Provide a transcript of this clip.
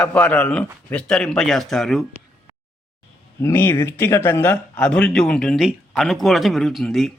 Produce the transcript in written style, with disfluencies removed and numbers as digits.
వ్యాపారాలను విస్తరింపజేస్తారు. మీ వ్యక్తిగతంగా అభివృద్ధి ఉంటుంది, అనుకూలత పెరుగుతుంది.